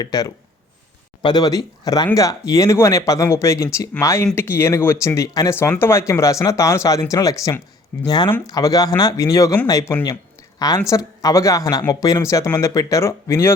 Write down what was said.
పెట్టారు. 10వది, రంగ ఏనుగు అనే పదం ఉపయోగించి మా ఇంటికి ఏనుగు వచ్చింది అనే సొంత వాక్యం రాసిన తాను సాధించిన లక్ష్యం. జ్ఞానం, అవగాహన, వినియోగం, నైపుణ్యం. ఆన్సర్ అవగాహన 38% మంది పెట్టారు. వినియోగం.